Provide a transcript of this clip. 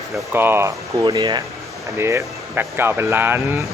แล้วก็คู่นี้อันนี้ background เป็นร้าน